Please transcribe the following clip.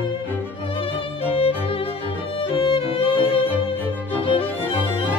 (no speech)